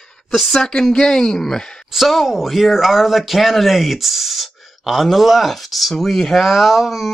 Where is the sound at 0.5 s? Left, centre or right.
Left.